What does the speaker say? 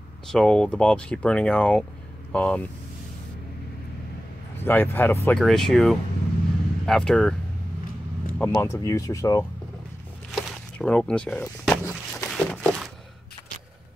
So the bulbs keep burning out. I've had a flicker issue after a month of use or so. So we're gonna open this guy up.